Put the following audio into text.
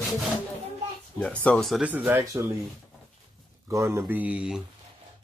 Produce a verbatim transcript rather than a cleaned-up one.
Yeah, so so this is actually going to be.